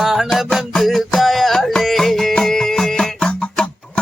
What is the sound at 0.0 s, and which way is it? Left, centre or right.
Music, centre.